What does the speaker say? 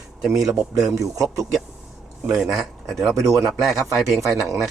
จะมีระบบเดิมอยู่ครบทุกอย่าง เลยนะฮะแต่เดี๋ยวเราไปดูอันดับแรกครับไฟเพลงไฟหนังนะ